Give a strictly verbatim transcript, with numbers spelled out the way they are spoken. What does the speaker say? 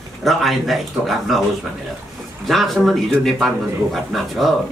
र आइन्दा यस्तो काम नहोस् भनेर। जहाँसम्म हिजो नेपालगञ्जको घटना छ।